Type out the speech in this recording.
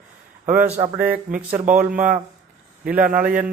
હવે આપણે એક મિક્સર બાઉલમાં લીલા નાળિયેરને